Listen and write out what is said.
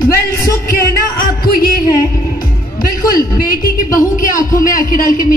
Well, सो कहना आपको ये है, बिल्कुल बेटी की बहू की आंखों में आंखें डाल के।